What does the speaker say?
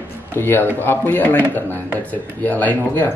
तो ये देखो, आपको ये अलाइन करना है, that's it. ये अलाइन हो गया।